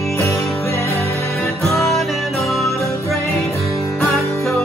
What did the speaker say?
On an auto train.